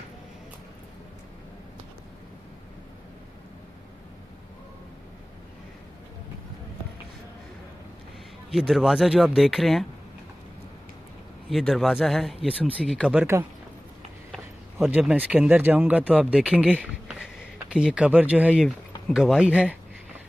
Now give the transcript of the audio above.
ये दरवाज़ा जो आप देख रहे हैं, ये दरवाज़ा है यसु मसीह की कब्र का। और जब मैं इसके अंदर जाऊंगा तो आप देखेंगे कि ये कब्र जो है ये गवाही है।